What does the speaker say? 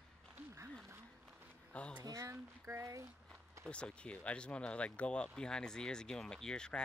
I don't know. Oh, tan, gray. It was so cute. I just want to like go up behind his ears and give him an ear scratch.